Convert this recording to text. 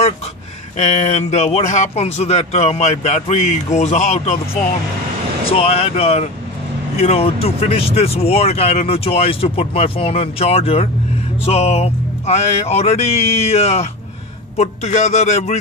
And what happens is that my battery goes out of the phone. So I had, to finish this work, I had no choice to put my phone on charger. So I already put together everything.